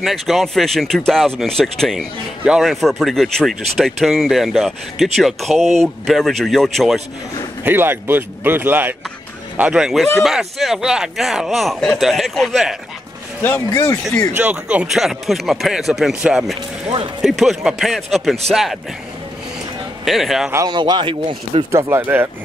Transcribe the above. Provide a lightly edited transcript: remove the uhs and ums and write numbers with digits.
Next Gone Fishing 2016. Y'all are in for a pretty good treat. Just stay tuned and get you a cold beverage of your choice. He likes Busch Light. I drink whiskey myself. My God, Lord, what the heck was that? Something goosed you. Joker gonna try to push my pants up inside me. He pushed my pants up inside me. Anyhow, I don't know why he wants to do stuff like that.